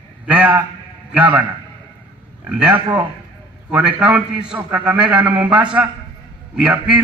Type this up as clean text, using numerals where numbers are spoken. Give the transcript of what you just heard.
Their governor. And therefore, for the counties of Kakamega and Mombasa, we appeal.